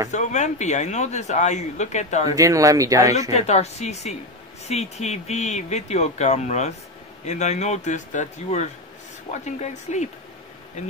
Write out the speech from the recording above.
So Vampy, I noticed I look at our... You didn't let me die. I looked at our CCTV video cameras, and I noticed that you were watching Greg sleep. And